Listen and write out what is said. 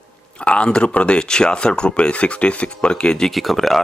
आंध्र प्रदेश 66 रुपये 66 पर केजी की खबरें आ।